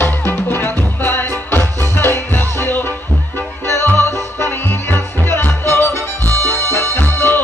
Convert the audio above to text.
Una tumba en San Ignacio de dos familias llorando, faltando.